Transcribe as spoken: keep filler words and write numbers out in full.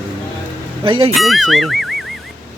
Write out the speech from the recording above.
Ay, ay, ay, sorry.